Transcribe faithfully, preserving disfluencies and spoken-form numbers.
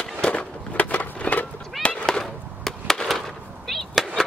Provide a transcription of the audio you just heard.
It's red.